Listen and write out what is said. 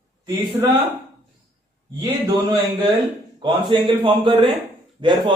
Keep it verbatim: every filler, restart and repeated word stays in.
तीसरा, ये दोनों एंगल कौन से एंगल फॉर्म कर रहे हैं? They are.